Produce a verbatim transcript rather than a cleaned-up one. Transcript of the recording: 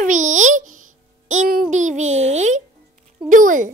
Individual.